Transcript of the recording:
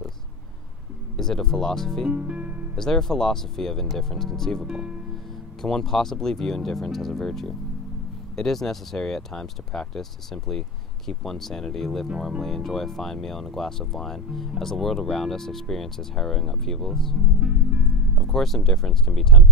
Is it a philosophy? Is there a philosophy of indifference conceivable? Can one possibly view indifference as a virtue? It is necessary at times to practice to simply keep one's sanity, live normally, enjoy a fine meal and a glass of wine, as the world around us experiences harrowing upheavals. Of course, indifference can be tempting.